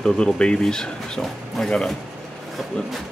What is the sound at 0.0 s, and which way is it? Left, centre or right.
Speech, centre.